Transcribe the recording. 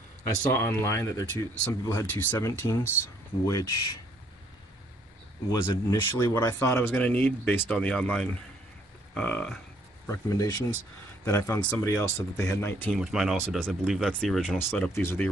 I saw online that some people had two 17s, which was initially what I thought I was going to need based on the online recommendations. Then I found somebody else said that they had 19, which mine also does. I believe that's the original setup. These are the